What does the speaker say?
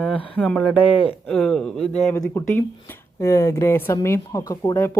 നമ്മളുടെ രേവതിക്കുട്ടിയും ഗ്രേസമ്മയും ഒക്കെ കൂടെ.